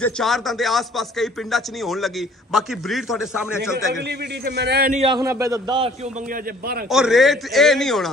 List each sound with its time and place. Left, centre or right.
0.0 s speech: centre
4.0 s a man's voice: right
4.9 s a man's voice: right
6.3 s a man's voice: right
6.9 s speech: centre